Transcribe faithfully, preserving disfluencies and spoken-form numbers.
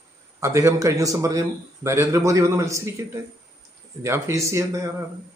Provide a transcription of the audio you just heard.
അദ്ദേഹം കഴിഞ്ഞ ദിവസം പറഞ്ഞു, നരേന്ദ്രമോദി വന്ന് മത്സരിക്കട്ടെ, ഞാൻ ഫേസ് ചെയ്യാൻ തയ്യാറാണ്.